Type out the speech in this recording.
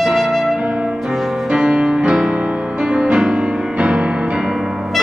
(no speech)